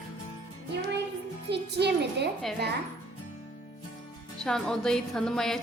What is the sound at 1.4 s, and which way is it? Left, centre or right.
Speech, right.